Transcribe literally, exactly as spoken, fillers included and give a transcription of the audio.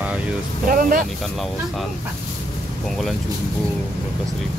Ayo, Berapa, Mbak? Ikan lausan. Bongkolan jumbo dua belas ribu.